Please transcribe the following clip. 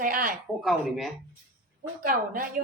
อ้าย ภูเก่านี่แหม ภูเก่านะโย